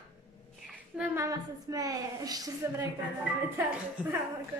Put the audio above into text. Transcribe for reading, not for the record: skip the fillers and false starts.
Moja mama se smeje što sam rekla da moj tata samo.